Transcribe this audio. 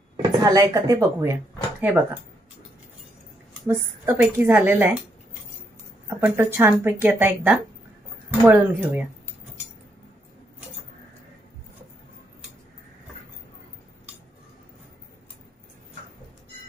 झालाय का ते बघूया. हे बघा, मस्तपैकी झालेला आहे. आपण तो छानपैकी आता एकदा मळून घेऊया.